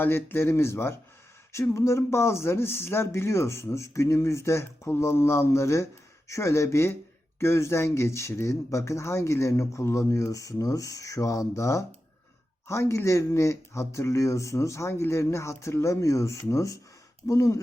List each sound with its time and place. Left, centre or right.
0.0 s speech: left